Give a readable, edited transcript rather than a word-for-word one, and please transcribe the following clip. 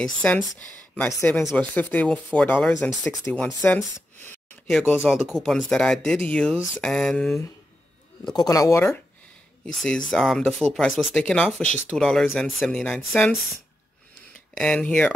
My savings were $54.61. Here goes all the coupons that I did use, and the coconut water. You see, the full price was taken off, which is $2.79. And here